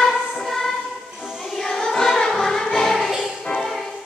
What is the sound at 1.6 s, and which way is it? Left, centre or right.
Choir, centre.